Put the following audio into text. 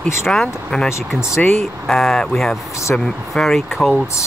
Strand, and as you can see, we have some very cold